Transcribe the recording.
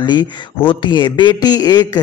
होती हैं। बेटी एक।